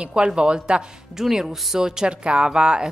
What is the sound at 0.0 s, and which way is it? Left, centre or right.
A woman's voice, right.